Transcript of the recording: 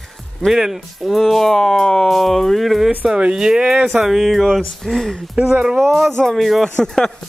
Miren, wow, miren esta belleza, amigos. Es hermoso, amigos.